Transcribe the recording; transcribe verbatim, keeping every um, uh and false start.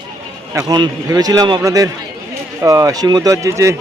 এখন ভেবেছিলাম আপনাদের সিংহদ্বার যে যে।